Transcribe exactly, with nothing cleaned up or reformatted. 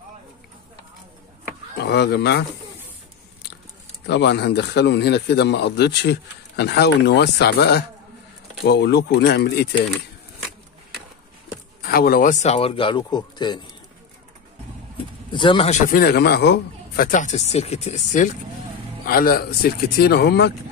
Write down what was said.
اهو يا جماعة، طبعا هندخله من هنا كده ما قضيتش، هنحاول نوسع بقى وأقول لكم نعمل إيه تاني. هحاول أوسع وارجع لكم تاني. زي ما إحنا شايفين يا جماعة اهو، فتحت السلك السلك على سلكتين اهمك.